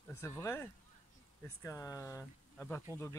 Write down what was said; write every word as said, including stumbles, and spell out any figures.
C'est vrai? Est-ce qu'un un bâton de